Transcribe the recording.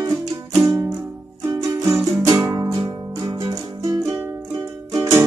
(no speech)